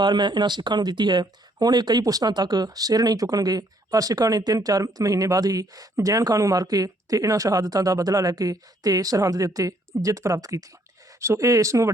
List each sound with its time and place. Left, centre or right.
0.0 s speech: right
11.2 s speech: right